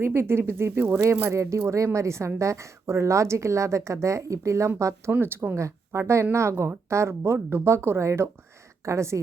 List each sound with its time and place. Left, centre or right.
0.0 s speech: right
1.2 s speech: right
2.4 s speech: right
5.2 s speech: right
5.5 s speech: right
8.8 s speech: right